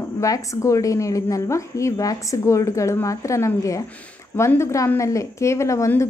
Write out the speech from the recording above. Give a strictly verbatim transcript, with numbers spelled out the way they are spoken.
Wax gold ಏನು ಹೇಳಿದ್ನಲ್ವ, ಈ wax ಗೋಲ್ಡ್ಗಳು ಮಾತ್ರ ನಮಗೆ ಒಂದು ಗ್ರಾಮ್ನಲ್ಲೇ, ಕೇವಲ ಒಂದು.